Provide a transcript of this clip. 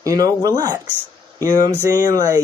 Relax. You know what I'm saying? Like,